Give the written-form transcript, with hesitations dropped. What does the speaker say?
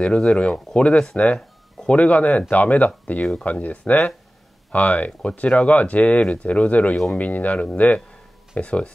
004、これですね。これがね、ダメだっていう感じですね。はい。こちらが JL004 便になるんで、そうです。